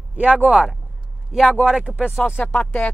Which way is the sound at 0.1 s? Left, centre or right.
Right.